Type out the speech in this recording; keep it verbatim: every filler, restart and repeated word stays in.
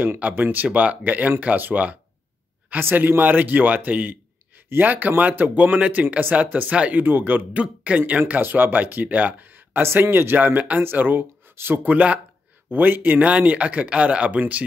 Abinci ba ga 'yan kasuwa, hasali ma ragewa ta yi. Ya kamata gwamnatin ƙasa ta sa ido ga dukkan 'yan kasuwa baki ɗaya, a sanya jami'an tsaro su kula wai ina ne aka ƙara abinci.